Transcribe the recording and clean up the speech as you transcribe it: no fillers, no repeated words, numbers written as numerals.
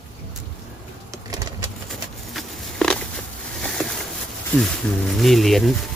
นี่เหรียญ